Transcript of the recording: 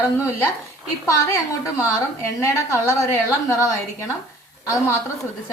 ഒന്നുമില്ല, ഈ പത അങ്ങോട്ട് മാറും. എണ്ണയുടെ കളർ ഒരു ഇളം നിറമായിരിക്കണം, അത് മാത്രം ശ്രദ്ധിച്ചാൽ.